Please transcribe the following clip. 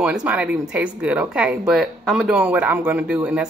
This might not even taste good, okay? But I'm doing what I'm gonna do, and that's